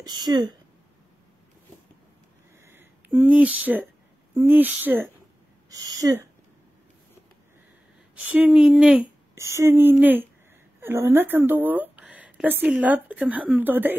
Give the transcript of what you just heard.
Che. Niche, niche, ch. Cheminée, cheminée. Alors هنا كندورو la syllabe، كنوضعو.